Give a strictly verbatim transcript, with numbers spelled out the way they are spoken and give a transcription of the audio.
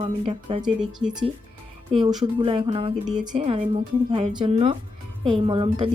আমি ডাক্তার যে দেখিয়েছি, এই ওষুধগুলো এখন আমাকে দিয়েছে। আর এই মুখের ঘায়ের জন্য এই মলমটা।